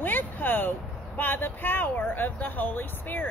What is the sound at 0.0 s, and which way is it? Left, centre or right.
Speech, left.